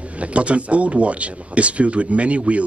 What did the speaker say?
But an old watch is filled with many wheels.